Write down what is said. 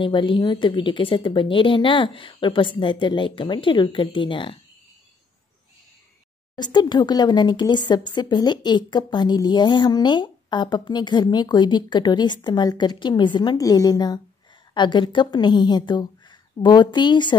वाली हूँ, तो वीडियो के साथ बने रहना और पसंद आए तो लाइक कमेंट जरूर कर देना। दोस्तों ढोकला बनाने के लिए सबसे पहले 1 कप पानी लिया है हमने। आप अपने घर में कोई भी कटोरी इस्तेमाल करके मेजरमेंट ले लेना, अगर कप नहीं है तो। बहुत ही।